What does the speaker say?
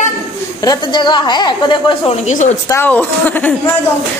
रत जगह है, कदे कोई सोने की सोचता हो।